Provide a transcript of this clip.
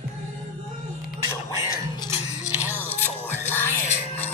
The wind. L for lion.